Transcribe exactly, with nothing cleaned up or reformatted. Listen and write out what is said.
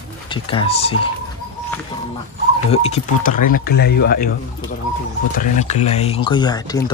Dikasih. Lho, iki putere negel ayo, ayo. Putere negel ae engko ya ade.